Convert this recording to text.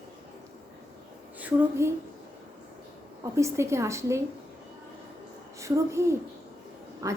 সুরভি office থেকে আসলে, সুরভি, আজ।